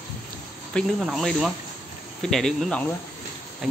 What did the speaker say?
Phích nước nó nóng đây đúng không? Phích để đựng nước nóng nữa.